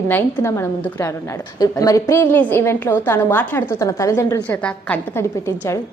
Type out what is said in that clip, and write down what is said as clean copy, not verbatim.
9th మన ముందుకు రానున్నాడు. మరి pre release event లో తాను మాట్లాడుతూ తన తల్లిదండ్రుల చేత కంటతడి పెట్టించాడు.